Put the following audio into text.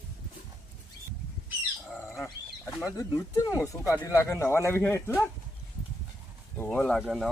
હા, આજ મારે દૂધ છે ને ઓછું કાઢી લાગે, નવા નવી હોય એટલે ઓહો લાગે નવા.